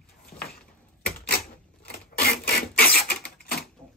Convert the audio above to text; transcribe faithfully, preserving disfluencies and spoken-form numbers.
(no speech)